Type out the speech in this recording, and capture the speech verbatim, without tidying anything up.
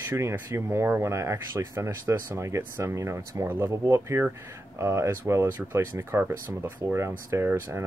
Shooting a few more when I actually finish this and I get some, you know, it's more livable up here, uh, as well as replacing the carpet, some of the floor downstairs, and